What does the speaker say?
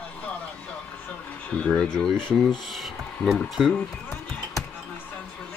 Congratulations, number 2.